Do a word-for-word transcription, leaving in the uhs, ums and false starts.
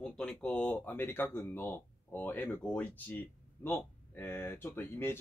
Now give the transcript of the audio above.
本当にこう、アメリカ軍のエムごじゅういちの、えー、ちょっとイメージ。